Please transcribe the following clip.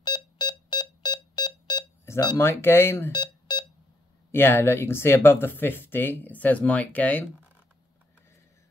Is that mic gain? Yeah, look, you can see above the 50, it says mic gain.